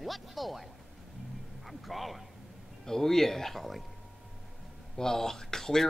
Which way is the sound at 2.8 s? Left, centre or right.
Centre.